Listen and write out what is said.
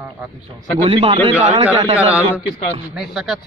आत्मसमर्पण। गोली मारने का कारण क्या था सर? किस कारण? नहीं, सकत।